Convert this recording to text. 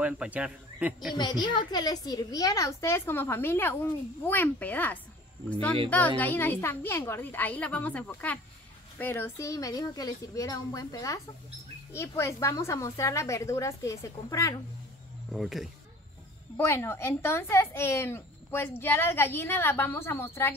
Voy a empachar. Y me dijo que les sirviera a ustedes como familia un buen pedazo. Son dos gallinas y están bien gorditas. Ahí las vamos a enfocar. Pero sí, me dijo que les sirviera un buen pedazo. Y pues vamos a mostrar las verduras que se compraron. Ok. Bueno, entonces, pues ya las gallinas las vamos a mostrar.